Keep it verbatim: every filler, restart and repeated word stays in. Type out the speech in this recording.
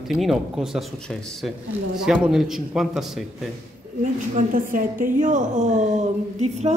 Attimino cosa successe? Allora, Siamo nel cinquantasette. Nel cinquantasette io ho di fronte